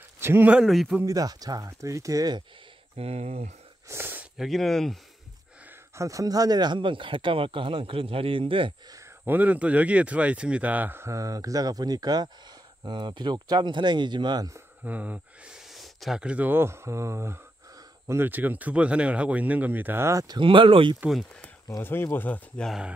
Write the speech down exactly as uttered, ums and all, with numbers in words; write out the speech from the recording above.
정말로 이쁩니다. 자, 또 이렇게 음, 여기는 한 삼, 사 년에 한 번 갈까 말까 하는 그런 자리인데 오늘은 또 여기에 들어와 있습니다. 어, 그러다가 보니까 어, 비록 짬 산행이지만 어, 자, 그래도 어, 오늘 지금 두 번 산행을 하고 있는 겁니다. 정말로 이쁜 어, 송이버섯. 야.